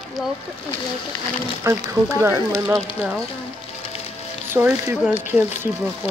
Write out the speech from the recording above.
Loker, I don't know. I have coconut in my mouth now. Sorry if you guys can't see Brooklyn.